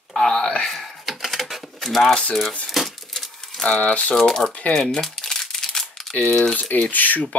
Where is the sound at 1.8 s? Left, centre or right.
Centre.